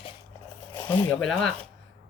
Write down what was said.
มะเหมียวไปแล้วอ่ะ